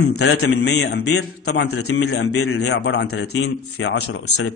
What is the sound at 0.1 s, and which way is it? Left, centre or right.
A man's voice, left.